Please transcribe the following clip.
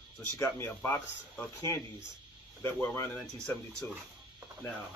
So she got me a box of candies that were around in 1972. Now,